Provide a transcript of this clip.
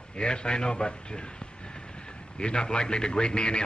Yes, I know, but he's not likely to grade me any